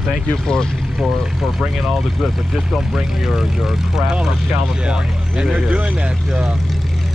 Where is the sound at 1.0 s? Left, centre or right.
Centre.